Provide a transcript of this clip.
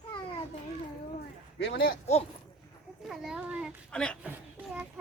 วินมาเนี่ยอุ้ม อันเนี้ย